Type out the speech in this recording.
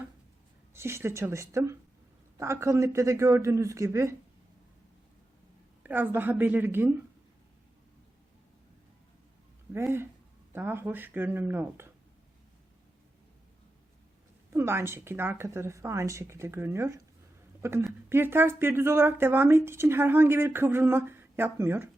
Şişle çalıştım. Daha kalın iple de gördüğünüz gibi biraz daha belirgin ve daha hoş görünümlü oldu. Bunu da aynı şekilde arka tarafı aynı şekilde görünüyor. Bakın, bir ters bir düz olarak devam ettiği için herhangi bir kıvrılma yapmıyor.